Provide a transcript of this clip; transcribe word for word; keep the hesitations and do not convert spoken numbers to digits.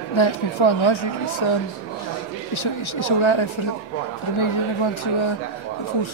Now it's been finalised, it's, um, it's, it's, it's all out there for the, for the media and everyone to uh, look forward.